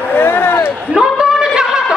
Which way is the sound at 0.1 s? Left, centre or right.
Left.